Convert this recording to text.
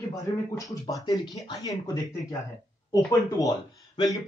के बारे में कुछ कुछ बातें लिखी हैं, आइए इनको देखते हैं क्या है। Open to all, well ये।